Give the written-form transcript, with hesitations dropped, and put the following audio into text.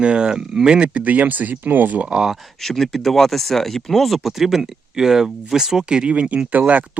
Ми не піддаємося гіпнозу. А щоб не піддаватися гіпнозу, потрібен високий рівень інтелекту.